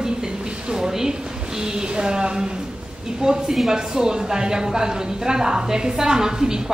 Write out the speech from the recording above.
Ditte di pittori, i Pozzi di Valsolda e gli Avogadro di Tradate, che saranno attivi qua.